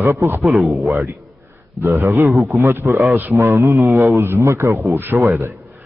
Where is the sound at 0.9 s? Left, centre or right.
Right.